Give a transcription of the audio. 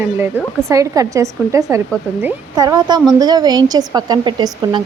ఏం లేదు, ఒక సైడ్ కట్ చేసుకుంటే సరిపోతుంది. తర్వాత ముందుగా వేయించేసి పక్కన పెట్టేసుకున్నాం.